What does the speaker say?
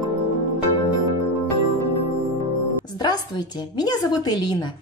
Здравствуйте, меня зовут Элина.